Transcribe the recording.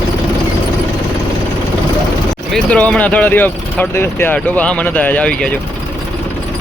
મિત્રો, હમણાં થોડા દિવસ ત્યાં ડોબા આમાં નતા, આવી ગયા જો.